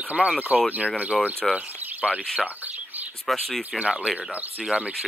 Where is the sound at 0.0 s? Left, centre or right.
Right.